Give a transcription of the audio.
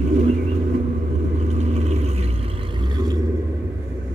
(no speech)